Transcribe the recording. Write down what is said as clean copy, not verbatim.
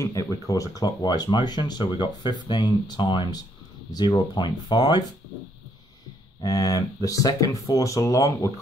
It would cause a clockwise motion. So we've got 15 times 0.5. And the second force along would